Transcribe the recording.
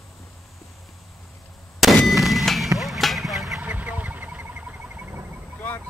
Oh, that time it tipped over. Got